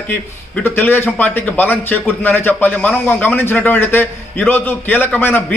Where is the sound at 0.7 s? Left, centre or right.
Left.